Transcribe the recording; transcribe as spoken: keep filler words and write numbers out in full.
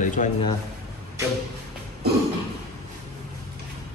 Lấy cho anh uh, Tâm.